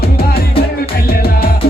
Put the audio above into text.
గురువారి బంటు చెల్లెలా.